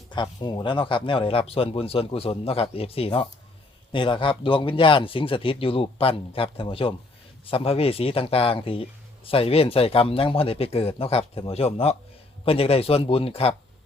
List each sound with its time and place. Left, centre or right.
0.1 s speech: centre